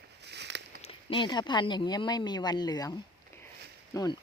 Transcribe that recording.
นี่ถ้าพันอย่างเงี้ยไม่มีวันเหลือง นู่น